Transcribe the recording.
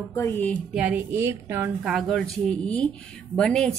કરીએ ત્યારે 1 ટન કાગળ છે એ બને.